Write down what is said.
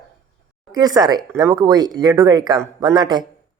വക്കീൽ സാറേ, നമുക്ക് പോയി ലഡു കഴിക്കാം, വന്നാട്ടെ.